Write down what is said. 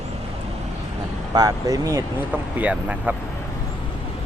ปากใบมีดนี้ต้องเปลี่ยนนะครับ